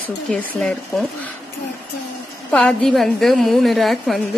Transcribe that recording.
சூட்கேஸில் இருக்கும். பாதி வந்து 3 ரேக் வந்து.